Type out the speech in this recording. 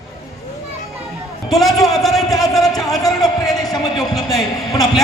तुला जो आजार आहे त्या आजाराच्या हजारो डॉक्टर या देशामध्ये उपलब्ध आहेत, पण आपल्या.